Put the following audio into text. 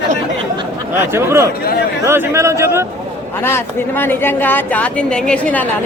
చెప్పు bro, bro cinema ఎలా ఉంది చెప్పు. అన్న, సినిమా నిజంగా జాతిని దెంగేసింది అన్న.